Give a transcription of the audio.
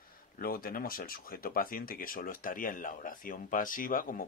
Luego tenemos el sujeto paciente, que solo estaría en la oración pasiva, como